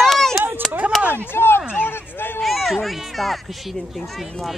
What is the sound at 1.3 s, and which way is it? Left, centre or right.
Speech, left.